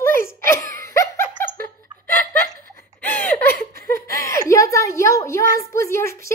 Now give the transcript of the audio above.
Plângi. Eu am spus, eu și pe.